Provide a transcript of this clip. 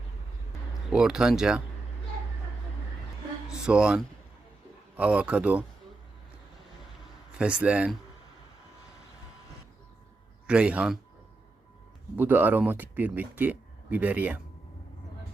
Ortanca, soğan, avokado, fesleğen, reyhan. Bu da aromatik bir bitki, biberiye.